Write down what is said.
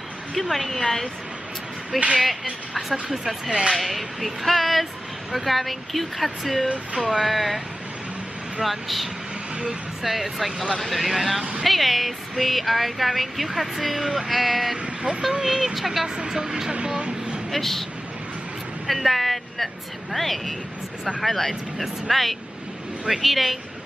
Good morning, you guys. We're here in Asakusa today because we're grabbing gyukatsu for brunch. You would say it's like 11:30 right now. Anyways, we are grabbing gyukatsu and hopefully check out Sensoji Temple-ish. And then tonight is the highlights because tonight we're eating.